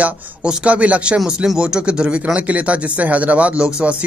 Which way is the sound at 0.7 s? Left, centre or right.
Right.